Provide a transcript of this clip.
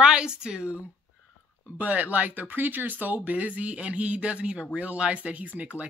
Tries to, but like the preacher's so busy and he doesn't even realize that he's neglecting.